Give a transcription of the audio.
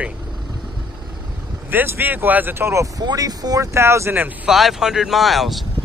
This vehicle has a total of 44,500 miles.